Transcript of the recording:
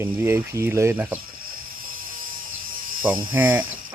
เป็น VIP เลยนะครับ25